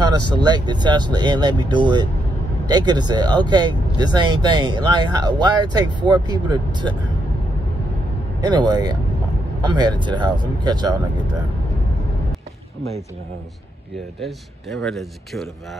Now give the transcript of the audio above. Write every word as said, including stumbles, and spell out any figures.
Trying to select the Tesla and let me do it. They could have said, okay, the same thing. Like, how, why it take four people to... T Anyway, I'm headed to the house. Let me catch y'all when I get there. I made it to the house. Yeah, that's that right there just killed the vibe.